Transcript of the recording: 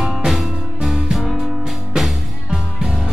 (no speech)